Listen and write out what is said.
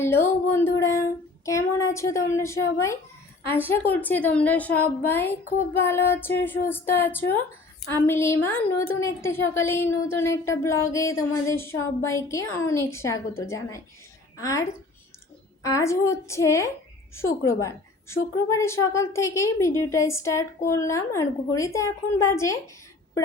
Hello বন্ধুরা, কেমন আছো তোমরা সবাই? আশা করছি তোমরা সবাই খুব ভালো আছো, সুস্থ আছো। আমি লিমা, নতুন একটা সকালেই নতুন একটা ব্লগে তোমাদের সবাইকে অনেক স্বাগত জানাই। আর আজ হচ্ছে শুক্রবার। শুক্রবারের সকাল থেকেই ভিডিওটা স্টার্ট করলাম। আর ঘড়িতে এখন বাজে।